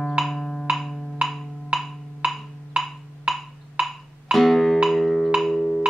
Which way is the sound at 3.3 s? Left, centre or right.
Centre.